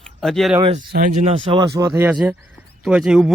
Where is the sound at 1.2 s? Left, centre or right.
Right.